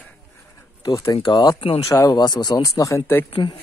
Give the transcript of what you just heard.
Durch den Garten und schaue, was wir sonst noch entdecken.